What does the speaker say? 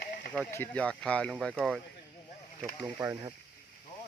แล้วก็ฉีดยาคลายลงไปก็ จบลงไปนะครับ